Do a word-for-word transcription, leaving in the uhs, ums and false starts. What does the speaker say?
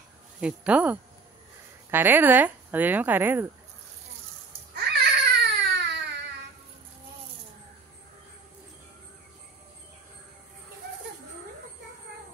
ഇട്ടോ, കരയരുതേ, അത് കഴിയുമ്പോ കരയരുത്.